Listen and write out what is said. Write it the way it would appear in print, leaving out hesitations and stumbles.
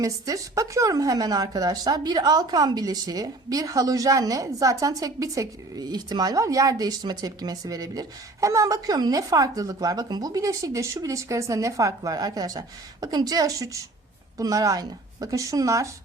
Bakıyorum hemen arkadaşlar. Bir alkan bileşiği bir halojenle zaten bir tek ihtimal var. Yer değiştirme tepkimesi verebilir. Hemen bakıyorum ne farklılık var. Bakın bu bileşikle şu bileşik arasında ne fark var arkadaşlar. Bakın CH3 bunlar aynı. Bakın şunlar.